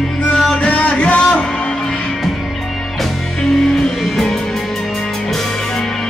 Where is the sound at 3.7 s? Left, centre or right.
Centre.